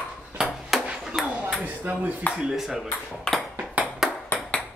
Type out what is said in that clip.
No mames, está muy difícil esa, güey.